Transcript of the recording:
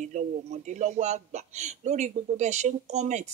Lọ́wọ́ ọmọdé, lọ́wọ́ àgbà, lórí gbogbo bẹ́ẹ̀ ṣe ń comment.